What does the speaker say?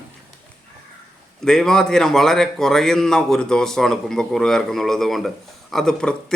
ദൈവാധീനം വളരെ കുറയുന്ന ഒരു ദിവസമാണ് കുംഭക്കൂറുകാർക്കെന്നുള്ളത് കൊണ്ട് അത്.